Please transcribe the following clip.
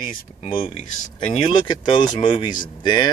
Movies, and you look at those movies then.